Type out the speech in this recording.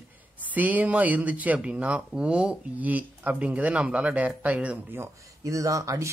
சேமாக இருந்துச்சு அப்படின்னா OA அப்படிங்கிறத நம்மளால டைரெக்டாக எழுத முடியும். இதுதான்.